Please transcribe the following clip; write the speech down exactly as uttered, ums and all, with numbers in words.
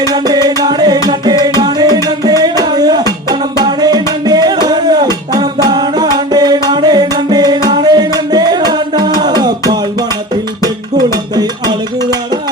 நன்னே நானே நன்னே நானே நன்னே நானே தனம் தானே நன்னே நானே தனம் தானே நானே நன்னே நானே நன்னே நானா. பால்வனத்தில் பெண் குழந்தை அழுகுதடா.